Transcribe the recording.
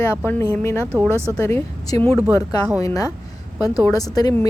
आपण नेहमी ना थोडंसं तरी चिमूटभर का होईना पण थोडंसं तरी.